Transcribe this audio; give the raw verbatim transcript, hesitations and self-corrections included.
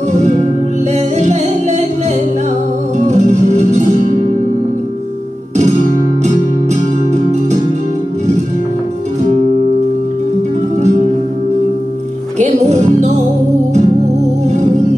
Le, le, le, le, la. Qué mundo.